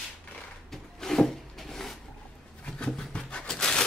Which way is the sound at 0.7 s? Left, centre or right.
Centre.